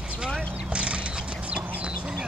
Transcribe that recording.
Right.